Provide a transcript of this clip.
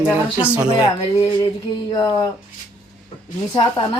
আমার সামনে ভাইয়া, আমি এদিকে মিশা তা না।